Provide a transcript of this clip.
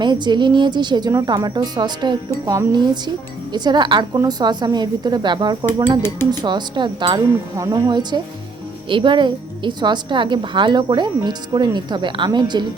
Jelly নিয়েছি সেজন্য tomato সসটা একটু কম নিয়েছি। এছাড়া আর কোনো সস আমি এর ভিতরে ব্যবহার করব না। দেখুন সসটা দারুণ ঘন হয়েছে। এবারে এই সসটা আগে ভালো করে মিক্স করে নিতে হবে। আমের জেলিটা।